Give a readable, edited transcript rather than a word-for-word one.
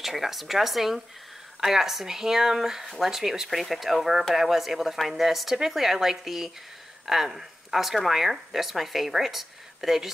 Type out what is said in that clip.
I got some dressing. I got some ham. Lunchmeat was pretty picked over, but I was able to find this. Typically, I like the Oscar Mayer. That's my favorite, but they just